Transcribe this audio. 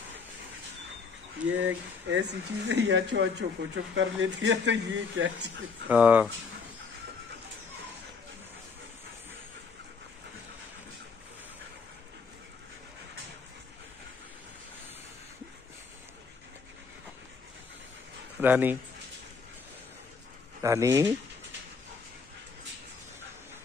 ये एक ऐसी चीज है, ये अच्छो अच्छो को चुप कर लेती है, तो ये क्या चीज। हाँ। रानी, रानी।